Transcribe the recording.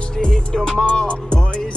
To hit the mall, or is